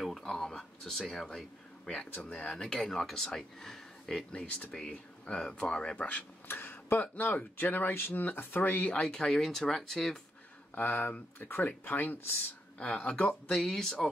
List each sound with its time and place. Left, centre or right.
0.0 s a sound: centre
2.1 s speech: left
2.5 s speech: centre
4.3 s speech: centre
6.4 s speech: left
9.0 s speech: centre
10.7 s speech: left
12.7 s speech: left
13.6 s speech: centre